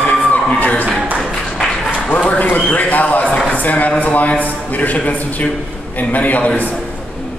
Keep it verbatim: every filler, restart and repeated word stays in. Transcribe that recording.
States like New Jersey. We're working with great allies like the Sam Adams Alliance, Leadership Institute, and many others.